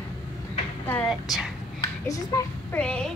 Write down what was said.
But this is my fridge.